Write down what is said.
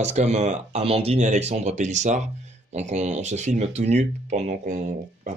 Comme Amandine et Alexandre Pellissard. Donc on se filme tout nu pendant qu'on.